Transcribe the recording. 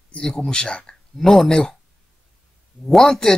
Iri kumushaka. Noneho wanted.